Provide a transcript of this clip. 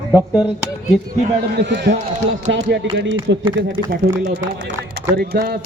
Doctor केतकी मॅडमने सुद्धा आपला staff या ठिकाणी स्वच्छतेसाठी पाठवलेला होता. तर एकदा.